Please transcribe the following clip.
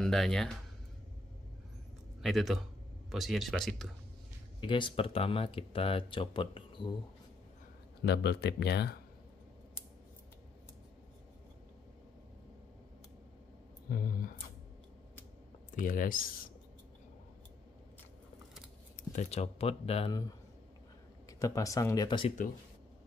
Tandanya. Nah itu tuh posisinya di sebelah situ. Oke guys, pertama kita copot dulu double tape-nya. Itu ya guys. Kita copot dan kita pasang di atas itu.